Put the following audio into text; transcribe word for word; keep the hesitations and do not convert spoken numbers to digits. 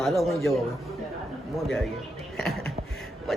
હાલો હું જવો હવે, મોજ આવી ગઈ.